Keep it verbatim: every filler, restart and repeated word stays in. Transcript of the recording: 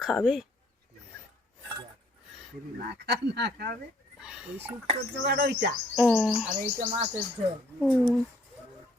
খাবে? না খা না খাবে, ওই শুক্তোর জোগাড় ওইটা, ও। আর এইটা মাছের ঝোল। হুম।